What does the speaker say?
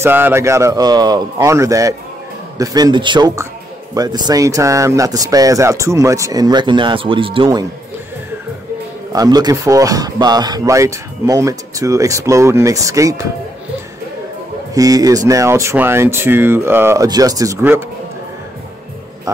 Side, I gotta honor that, defend the choke, but at the same time, not to spaz out too much and recognize what he's doing. I'm looking for my right moment to explode and escape. He is now trying to adjust his grip.